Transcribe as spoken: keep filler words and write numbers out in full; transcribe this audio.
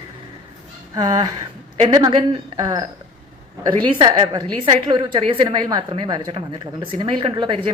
ആഹ് എന്റെ മകൻ റിലീസ് റിലീസായിട്ടുള്ള ഒരു ചെറിയ സിനിമയിൽ മാത്രമേ ബാലുചേട്ടൻ വന്നിട്ടുള്ളൂ. അതുകൊണ്ട് സിനിമയിൽ കണ്ടുള്ള പരിചയം.